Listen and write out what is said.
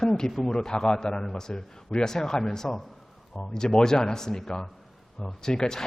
큰 기쁨으로 다가왔다라는 것을 우리가 생각하면서 이제 머지않았으니까 지금까지 잘.